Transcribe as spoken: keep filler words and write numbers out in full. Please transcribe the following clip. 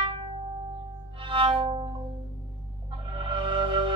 (no speech)